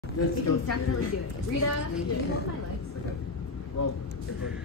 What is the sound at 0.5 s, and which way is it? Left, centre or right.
Speech, left.